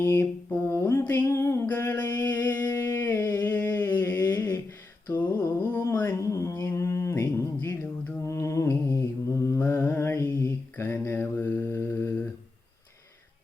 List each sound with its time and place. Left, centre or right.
0.0 s music: left
1.6 s a sound: left
5.0 s humming: left
6.1 s a sound: left
6.7 s mantra: left
9.6 s mantra: left